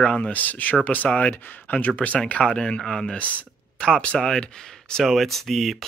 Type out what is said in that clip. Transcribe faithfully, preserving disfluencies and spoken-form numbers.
On this Sherpa side, one hundred percent cotton on this top side. So it's the